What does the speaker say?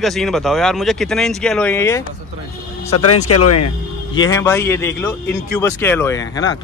का सीन बताओ यार मुझे, कितने इंच के एलोए हैं ये? 17 इंच के एलोए हैं ये हैं भाई। ये देख लो इनक्यूबस के एलोए हैं, है ना।